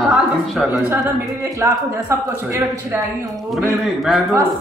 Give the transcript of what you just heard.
इंशाअल्लाह मेरे लिए 1 लाख हो जाए, सब कुछ मैं पीछे रह गई हूँ। नहीं, मैं तो।